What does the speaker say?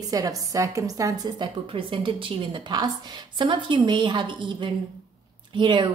Set of circumstances that were presented to you in the past. Some of you may have even,